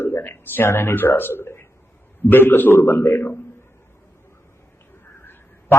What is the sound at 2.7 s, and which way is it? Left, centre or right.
Speech, left.